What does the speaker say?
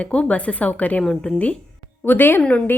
Bus సౌకర్యం ఉంటుంది. ఉదయం నుండి